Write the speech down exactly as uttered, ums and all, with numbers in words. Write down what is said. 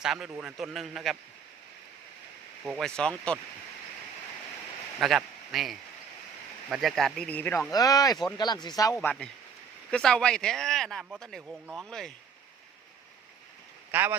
สามฤดูนั่นต้นหนึ่งนะครับ ปลูกไว้สองต้น นะครับนี่ บรรยากาศดีๆพี่น้องเอ้ยฝนกำลังสิเศร้าบัดนี่ คือเศร้าไว้แท้น้ำบ่ทันได้หงน้องเลย กาว่า